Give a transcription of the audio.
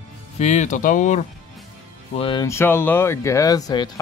في تطور، وان شاء الله الجهاز هيتحسن.